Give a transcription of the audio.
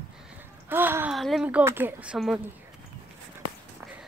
Ah, let me go get some money.